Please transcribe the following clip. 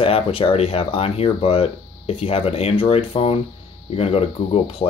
App, which I already have on here, but if you have an Android phone, you're going to go to Google Play.